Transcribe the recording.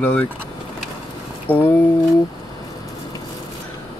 Dat ik. Oh.